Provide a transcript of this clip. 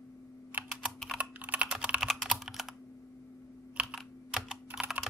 (no speech)